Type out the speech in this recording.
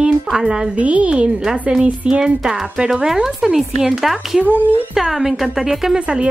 Aladdin, la Cenicienta. Pero vean la Cenicienta, qué bonita. Me encantaría que me saliera.